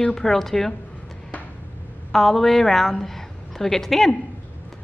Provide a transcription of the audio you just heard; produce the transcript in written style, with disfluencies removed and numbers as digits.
Purl 2, all the way around till we get to the end.